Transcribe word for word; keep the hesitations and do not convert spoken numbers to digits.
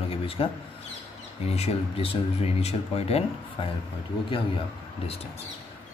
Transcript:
के बीच का initial distance between initial point and final point, वो क्या हो गया आपका डिस्टेंस।